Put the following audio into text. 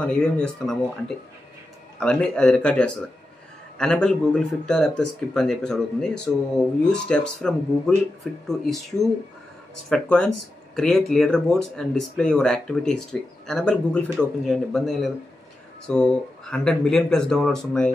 మనం ఏమేం చేస్తున్నామో అంటే అవన్నీ అది రికార్డ్ చేస్తుంది. Enable Google fit లేకపోతే స్కిప్ అని చెప్పేసి అడుగుతుంది. So view steps from Google Fit to issue sweat coins, create leader boards and display your activity history. Enable Google Fit open చేయండి, ఇబ్బంది ఏం లేదు. So 100 million plus downloads ఉన్నాయి.